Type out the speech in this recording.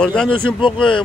Acordándose un poco de